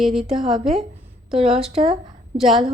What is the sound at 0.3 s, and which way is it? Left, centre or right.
A woman's voice, right.